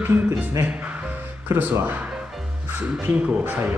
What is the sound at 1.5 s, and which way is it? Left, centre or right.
Speech, right.